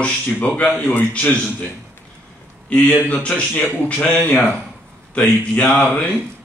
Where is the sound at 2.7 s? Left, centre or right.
Left.